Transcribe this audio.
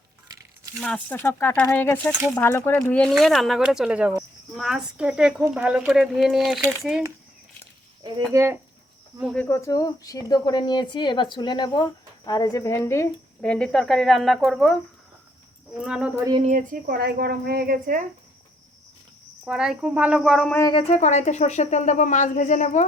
মাছ তো সব কাটা হয়ে গেছে, খুব ভালো করে ধুয়ে নিয়ে রান্নাঘরে চলে যাব। মাছ কেটে খুব ভালো করে ধুয়ে নিয়ে এসেছি। এদিকে মুখে কচু সিদ্ধ করে নিয়েছি, এবার ছুলে নেব। আর এই যে ভেন্ডির তরকারি রান্না করব। উনানও ধরিয়ে নিয়েছি, কড়াই গরম হয়ে গেছে। কড়াই খুব ভালো গরম হয়ে গেছে, কড়াইতে সর্ষের তেল দেবো, মাছ ভেজে নেব।